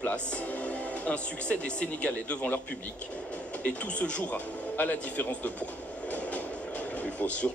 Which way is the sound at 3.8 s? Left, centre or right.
Left.